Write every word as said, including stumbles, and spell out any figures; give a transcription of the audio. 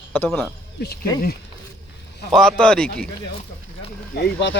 কত না পাতারি কি? এই পাতা।